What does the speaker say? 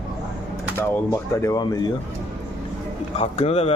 Daha olmakta devam ediyor. Hakkını da ver.